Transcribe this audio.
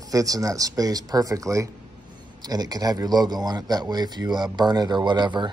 Fits in that space perfectly, and it can have your logo on it. That way, if you burn it or whatever.